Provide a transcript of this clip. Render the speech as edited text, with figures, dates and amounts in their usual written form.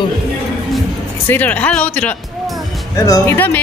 Say hello tira. Hello. Ida me.